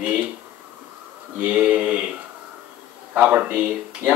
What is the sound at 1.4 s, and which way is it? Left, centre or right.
Speech, right.